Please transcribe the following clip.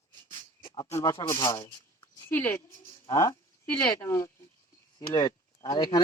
আপনার বাসা কোথায়? সিলেট। হ্যাঁ, সিলেট আমার বাসা। সিলেট। আর এখানে।